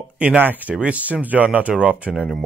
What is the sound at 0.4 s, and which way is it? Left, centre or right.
Speech, right.